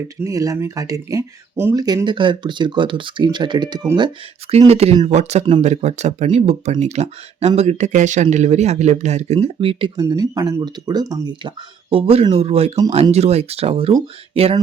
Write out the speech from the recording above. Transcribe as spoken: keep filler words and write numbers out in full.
எல்லாமே காட்டியிருக்கேன். உங்களுக்கு எந்த கலர் பிடிச்சிருக்கோ அது ஒரு ஸ்க்ரீன்ஷாட் எடுத்துக்கோங்க. ஸ்க்ரீனில் தெரியும் வாட்ஸ்அப் நம்பருக்கு வாட்ஸ்அப் பண்ணி புக் பண்ணிக்கலாம். நம்மக்கிட்ட cash on delivery அவைலபிளாக இருக்குங்க. வீட்டுக்கு வந்தோடனே பணம் கொடுத்து கூட வாங்கிக்கலாம். ஒவ்வொரு நூறுரூவாய்க்கும் அஞ்சு ரூபா எக்ஸ்ட்ரா வரும். இரநூறு.